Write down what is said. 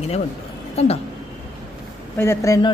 ഇങ്ങനെ കൊണ്ടുപോകും, കണ്ടോ? അപ്പോൾ ഇത് എത്ര എണ്ണം?